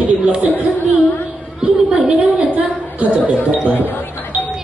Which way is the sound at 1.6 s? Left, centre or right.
Right.